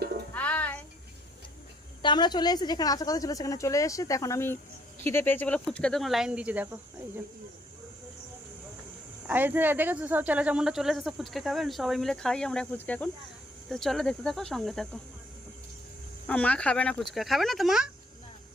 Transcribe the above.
High. তা আমরা চলে এসেছি, যেখানে আসার কথা ছিল সেখানে চলে এসেছি। তো এখন আমি খিদে পেয়েছি বলে ফুচকা দোকান লাইন দিয়েছি, দেখো এই যে। আর এতে দেখেছো সব চেলা চামুন্ডা চলে এসেছে, সব ফুচকা খাবেন, সবাই মিলে খাই আমরা ফুচকা এখন। তো চলো দেখতে থাকো, সঙ্গে থাকো। আমার মা খাবে না ফুচকা, খাবে না তো মা?